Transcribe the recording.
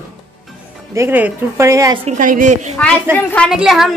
देख रहे हैं, टूट पड़े हैं आइसक्रीम खाने के लिए। आइसक्रीम खाने के लिए हम।